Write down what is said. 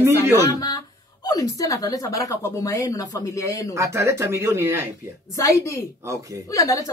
Milioni. Salama. Huyu ni msichana ataleta baraka kwa boma yenu na familia yenu. Ataleta milioni naye pia. Zaidi. Okay. Huyu analeta.